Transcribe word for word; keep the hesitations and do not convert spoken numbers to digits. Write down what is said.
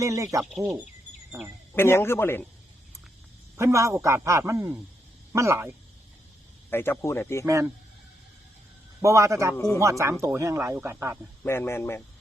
เล่นเลขจับคู่อ่า เป็นหยังคือบ่เล่น เพิ่นว่าโอกาสพลาดมันมันหลาย ไอ้จับคู่เนี่ยติ แมนบ่ว่าจะจับคู่ฮอดสามตัวแห้งหลายโอกาสพลาดนะ แม่นแม่นแม่น